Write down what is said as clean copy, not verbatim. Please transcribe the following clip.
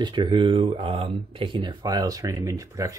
Sister Who, taking their files, turning them into production.